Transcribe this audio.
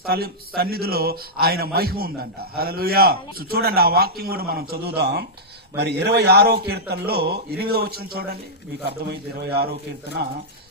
సన్నిధిలో ఆయన మహిమ ఉందంట. హల్లెలూయా. చూడండి, ఆ వాక్యం కూడా మనం చదువుదాం. మరి 26వ కీర్తనలో 8వ వచనం చూడండి, మీకు అర్థమైంది. 26వ కీర్తన.